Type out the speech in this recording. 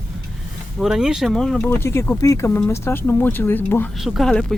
Бо раніше можна було тільки копійками, ми страшно мучились, бо шукали.